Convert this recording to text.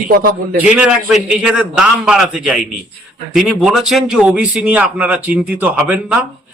কথা বললেন। জেনে রাখবেন, নিজেদের দাম বাড়াতে যায়নি। তিনি বলেছেন যে ওবিসি নিয়ে আপনারা চিন্তিত হবেন না।